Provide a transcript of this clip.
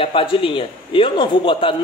A pá de linha. Eu não vou botar.